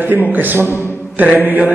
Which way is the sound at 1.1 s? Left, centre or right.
Right.